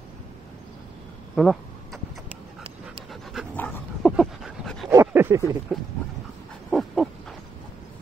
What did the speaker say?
Wala.